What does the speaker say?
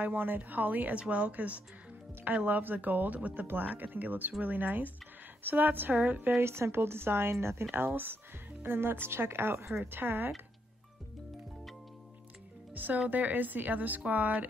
I wanted Holly as well because I love the gold with the black. I think it looks really nice. So that's her. Very simple design, nothing else. And then let's check out her tag. So there is the other squad.